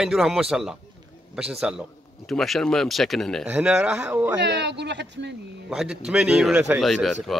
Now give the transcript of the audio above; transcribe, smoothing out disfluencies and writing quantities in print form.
نديروها مصلى باش نصلوا. أنتم عشان مساكن هنا؟ هنا راه وهنا قول واحد 80. واحد 80 ولا فايت. الله يبارك.